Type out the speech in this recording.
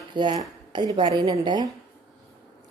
അതിൽ പറയുന്നുണ്ട്.